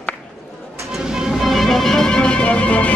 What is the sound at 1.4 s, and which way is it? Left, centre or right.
Music, centre.